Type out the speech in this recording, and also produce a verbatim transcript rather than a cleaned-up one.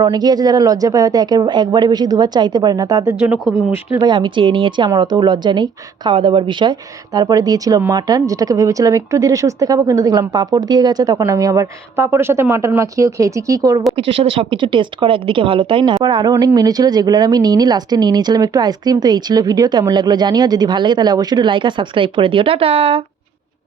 অনেকেই আছে যারা লজ্জা পায়, হয়তো একের একবারে বেশি দুবার চাইতে পারে না, তাদের জন্য খুবই মুশকিল। ভাই আমি চেয়ে নিয়েছি, আমার অত লজ্জা নেই খাওয়া দাওয়ার বিষয়। তারপরে দিয়েছিল মাটন, যেটাকে ভেবেছিলাম একটু ধীরে সুস্থে খাবো, কিন্তু দেখলাম পাঁপড় দিয়ে গেছে, তখন আমি আবার পাঁপড়ের সাথে মাটন মাখিয়েও খেয়েছি। কী করবো, কিছুর সাথে সব কিছু টেস্ট করা একদিকে ভালো, তাই না? আবার আরও অনেক মেনু ছিল যেগুলো আমি নিয়ে নিই, লাস্টে নিয়ে নিয়েছিলাম একটু আইসক্রিম। তো এই ছিল ভিডিও, কেমন লাগলো জানিও, যদি ভালো লাগে তাহলে অবশ্যই একটু লাইক আর সাবস্ক্রাইব করে দিও। টাটা।